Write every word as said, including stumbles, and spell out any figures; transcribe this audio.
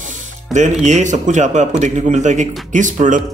Then ये सब कुछ यहाँ पे आपको देखने को मिलता है कि किस प्रोडक्ट।